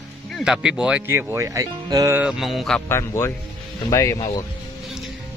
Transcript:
Tapi boy kieu boy, mengungkapkan boy, kembali mah boy.